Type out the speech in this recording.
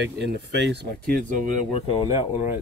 In the face, my kids over there working on that one right